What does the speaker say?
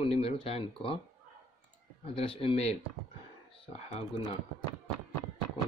ال numéro تاع عندكم. Adresse email صح، قلنا.